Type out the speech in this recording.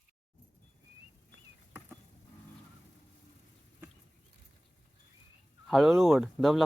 हळूहळू ओढ, दम.